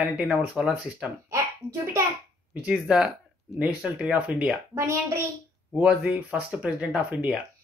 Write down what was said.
Planet in our solar system? Jupiter. Which is the national tree of India? Banyan tree. Who was the first president of India?